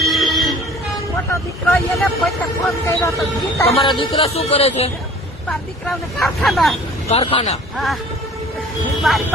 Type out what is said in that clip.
મોટો દીકરો એને પોતે ફોન કર્યો તો ગીતા. તમારા દીકરા શું કરે છે? મારા દીકરાને કારખાના. કારખાના. હા, મારી.